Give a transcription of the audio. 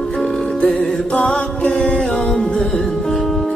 그대밖에 없는.